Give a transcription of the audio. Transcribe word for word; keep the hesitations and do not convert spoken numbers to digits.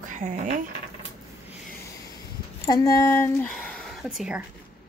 Okay. And then, let's see here.